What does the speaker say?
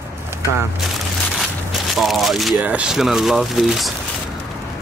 Bam. Oh yeah, she's gonna love these.